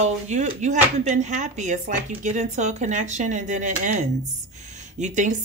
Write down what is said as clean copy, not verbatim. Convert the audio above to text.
You haven't been happy. It's like you get into a connection and then it ends. You think